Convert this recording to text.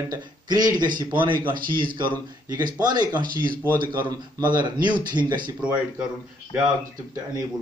کریٹ گژھِ یہِ پانے کانٛہہ چیٖز کَرُن، یہِ گژھِ پانے کانٛہہ چیٖز پٲدٕ کَرُن، مگر نِو تھِنٛگ گژھِ یہِ پرٛووایڈ کَرُن۔ بیٛاکھ دیُت تٔمۍ تۄہہِ انیبل۔